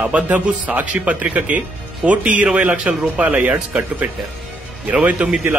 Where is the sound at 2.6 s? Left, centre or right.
Right.